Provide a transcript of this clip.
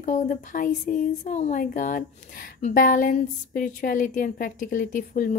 Go the Pisces. Oh my God. Balance, spirituality and practicality, full moon.